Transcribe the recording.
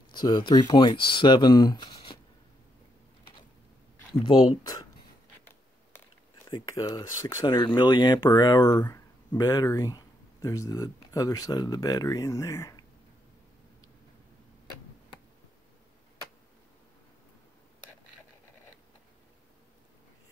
It's a 3.7 volt, I think 600 milliampere hour battery. There's the other side of the battery in there.